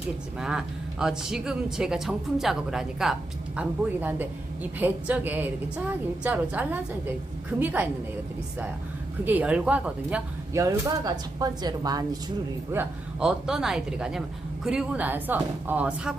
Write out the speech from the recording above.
겠지만 지금 제가 정품 작업을 하니까 안 보이긴 한데 이 배 쪽에 이렇게 쫙 일자로 잘라져 있는 금이가 있는 애들이 있어요. 그게 열과거든요. 열과가 첫 번째로 많이 주를 이고요. 어떤 아이들이 가냐면 그리고 나서 사과.